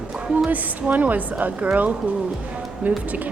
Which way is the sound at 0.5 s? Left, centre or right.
Right.